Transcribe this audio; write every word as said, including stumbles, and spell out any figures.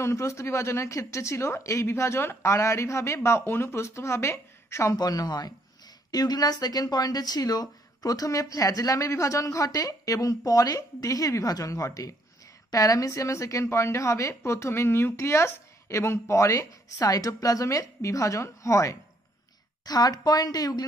অনুপ্রস্থ বিভাজনের ক্ষেত্রে ছিল এই বিভাজন আড়াআড়িভাবে বা অনুপ্রস্থভাবে সম্পন্ন হয়। ইউগ্লিনার সেকেন্ড পয়েন্টে ছিল প্রথমে ফ্ল্যাজেলামের বিভাজন ঘটে এবং পরে দেহের বিভাজন ঘটে। প্যারামিসিয়ামের সেকেন্ড পয়েন্টে হবে প্রথমে নিউক্লিয়াস এবং পরে সাইটোপ্লাজমের বিভাজন হয়। থার্ড পয়েন্টে ইউগ্লিনা।